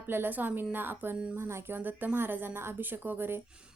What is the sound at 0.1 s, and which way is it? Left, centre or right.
A woman's voice, right.